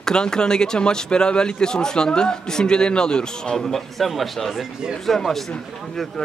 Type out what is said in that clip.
Kıran kırana geçen maç beraberlikle sonuçlandı. Düşüncelerini alıyoruz. Abi sen başla abi. Güzel maçtı. Öncelikle.